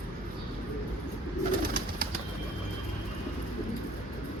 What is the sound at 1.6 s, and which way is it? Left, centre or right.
Bird, right.